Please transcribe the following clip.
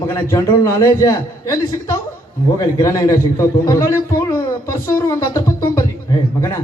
ಮಗನ, general knowledge. ಎಲ್ಲಿ ಸಿಗ್ತಾವ? ಹೋಗಲ್ಲಿ ಕಿರಾಣಿ ಅಂಗಡಿ ಸಿಗ್ತಾವ, ತೊಗೊಂಬ. ಅಲ್ಲಲ್ಲಿ ಪರ್ಸೋರು ಒಂದು 10 ರೂಪಾಯಿ ತೊಗೊಂಬರ್ರಿ. ಏ ಮಗನ.